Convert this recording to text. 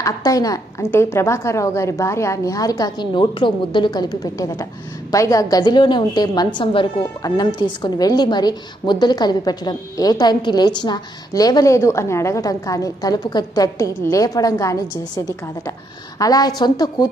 అత్తైన అంటే ప్రభాకర్ రావు గారి భార్య నిహారికకి నోట్లో ముద్దలు కలిపి పెట్టేదట. పైగా గదిలోనే ఉంటే మంచం వరకు అన్నం తీసుకుని వెళ్ళి మరి ముద్దలు కలిపి పెట్టడం, ఏ టైంకి లేచినా లేవలేదు అని అడగటం కానీ తలుపు తట్టి లేపడం కానీ చేసేది కాదట. అలా సొంత